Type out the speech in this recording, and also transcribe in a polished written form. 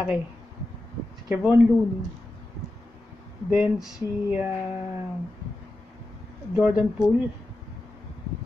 Si Kevon Looney. Then si Jordan Poole.